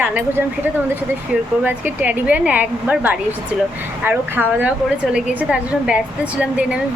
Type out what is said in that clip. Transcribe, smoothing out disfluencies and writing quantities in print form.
রান্না করছিলাম সেটা তোমাদের সাথে শেয়ার করবো। আজকে টেডি বিয়ার একবার বাড়ি এসেছিলো আর ও খাওয়া দাওয়া করে চলে গিয়েছে, তার জন্য ব্যস্ত ছিলাম। দেন আমি